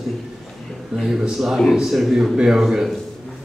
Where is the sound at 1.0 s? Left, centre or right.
Centre.